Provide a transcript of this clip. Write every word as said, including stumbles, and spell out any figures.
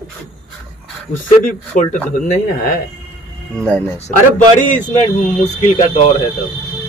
उससे भी फॉल्ट नहीं ना है? नहीं नहीं। अरे बड़ी इसमें मुश्किल का दौर है तब।